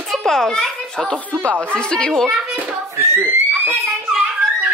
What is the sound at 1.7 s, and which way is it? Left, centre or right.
Speech, centre.